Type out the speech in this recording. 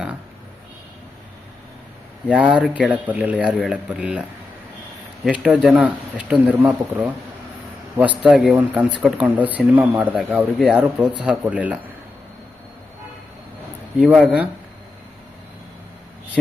ಯಾರು ಕೇಳಕ್ಕೆ ಬರಲಿಲ್ಲ, ಯಾರು ಹೇಳಕ್ಕೆ ಬರಲಿಲ್ಲ. ಎಷ್ಟೋ ಜನ, ಎಷ್ಟೋ ನಿರ್ಮಾಪಕರು ಹೊಸ್ದಾಗಿ ಒಂದು ಕನಸು ಕಟ್ಕೊಂಡು ಸಿನಿಮಾ ಮಾಡಿದಾಗ ಅವರಿಗೆ ಯಾರೂ ಪ್ರೋತ್ಸಾಹ ಕೊಡಲಿಲ್ಲ. ಇವಾಗ.